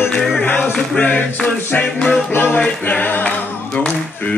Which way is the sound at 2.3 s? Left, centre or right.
Left.